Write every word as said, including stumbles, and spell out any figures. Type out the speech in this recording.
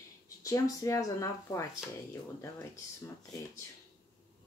С чем связана апатия его? Давайте смотреть.